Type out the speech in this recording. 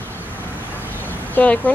They're like, we're